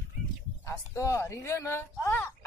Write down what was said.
આજ તો હરી રહ્યો ને.